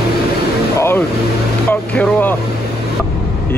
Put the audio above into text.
아우, 아, 괴로워.